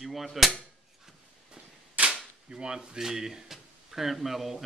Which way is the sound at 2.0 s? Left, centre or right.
Right.